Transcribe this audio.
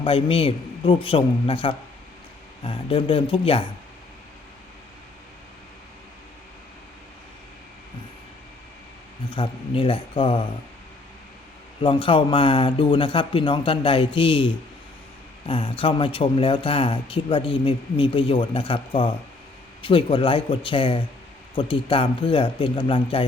ใบมีดรูปทรงนะครับ เดิมๆทุกอย่าง นะครับนี่แหละก็ ลองเข้ามาดูนะครับพี่น้องท่านใดที่ เข้ามาชมแล้วถ้าคิดว่าดีมีประโยชน์นะครับก็ ช่วยกดไลค์กดแชร์กดติดตามเพื่อเป็นกำลังใจ